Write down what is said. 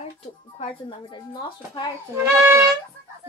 O quarto, na verdade, nosso quarto não tá pronto.